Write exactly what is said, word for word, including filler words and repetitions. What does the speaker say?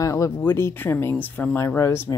Pile of woody trimmings from my rosemary.